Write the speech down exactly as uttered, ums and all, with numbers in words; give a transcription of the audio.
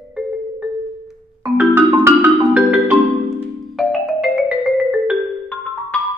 (no speech)